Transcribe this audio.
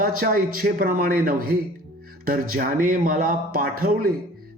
इच्छेप्रमाणे नव्हे, तर ज्याने मला पाठवले.